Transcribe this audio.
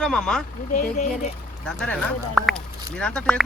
అమ్మా దగ్గరేనా? మీరంతా టేకు.